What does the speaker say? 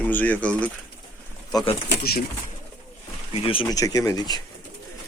Kuşumuzu yakaladık. Fakat bu kuşun videosunu çekemedik.